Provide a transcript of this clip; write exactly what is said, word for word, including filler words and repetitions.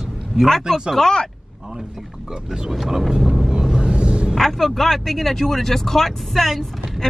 I You don't think so? forgot. I don't even think you could go up this way, but I'm just gonna go. I forgot, thinking that you would have just caught sense and